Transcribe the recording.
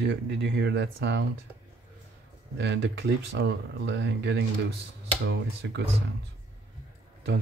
Did you hear that sound? The clips are getting loose, so it's a good sound. Don't